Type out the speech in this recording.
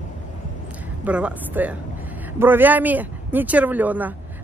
Бровастая. Бровями не червлена.